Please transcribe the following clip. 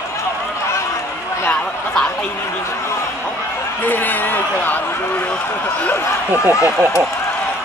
เนี่ยประสานตีนยิง นี่นี่นี่ฉลามดูดู โอ้โห